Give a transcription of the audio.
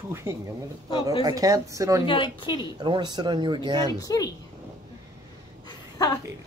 Doing? I can't sit on you. We got a kitty. I don't want to sit on you again. We got a kitty.